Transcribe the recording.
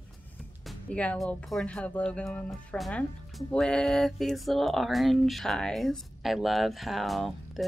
You got a little Pornhub logo on the front with these little orange ties. I love how